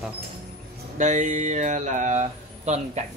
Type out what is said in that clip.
Đây là toàn cảnh.